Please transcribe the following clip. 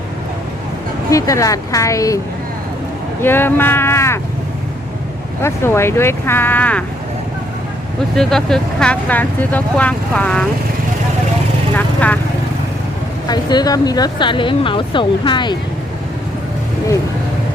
ที่ตลาดไทย เยอะมาก ก็สวยด้วยค่ะ ผู้ซื้อก็คึกคักร้านซื้อก็กว้างขวางนะคะใครซื้อก็มีรถซาเล้งเหมาส่งให้ นี่